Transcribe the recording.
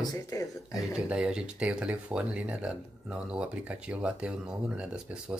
Com certeza. Daí a gente tem o telefone ali, né? No aplicativo lá tem o número, né? Das pessoas.